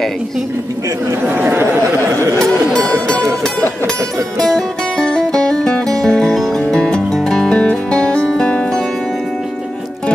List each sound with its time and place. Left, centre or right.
1.2 s chatter: right
4.4 s music: centre